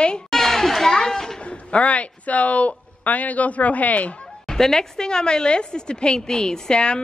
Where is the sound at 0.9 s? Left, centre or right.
Centre.